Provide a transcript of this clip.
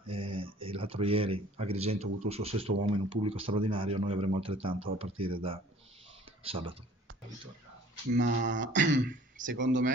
E l'altro ieri Agrigento ha avuto il suo sesto uomo in un pubblico straordinario, noi avremo altrettanto a partire da sabato. Ma secondo me.